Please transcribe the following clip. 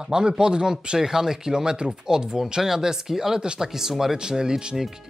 Mamy podgląd przejechanych kilometrów od włączenia deski, ale też taki sumaryczny licznik,